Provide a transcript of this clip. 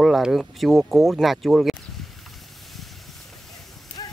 អារឿងព្យួរគោណាជួលគេ។